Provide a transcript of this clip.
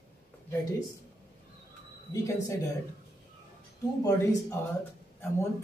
That is, we can say that two bodies are M1